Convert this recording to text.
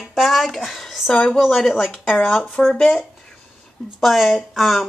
Bag, so I will let it like air out for a bit, but